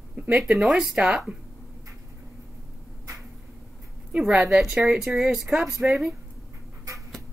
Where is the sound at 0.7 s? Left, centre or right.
Centre.